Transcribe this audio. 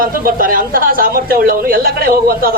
ಅಂತ ಬರ್ತಾನೆ. ಅಂತಹ ಸಾಮರ್ಥ್ಯವುಳ್ಳವನು ಎಲ್ಲ ಕಡೆ ಹೋಗುವಂತಹ.